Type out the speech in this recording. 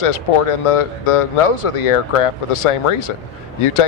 Access port in the nose of the aircraft for the same reason. You take